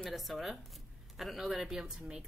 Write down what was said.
Minnesota. I don't know that I'd be able to make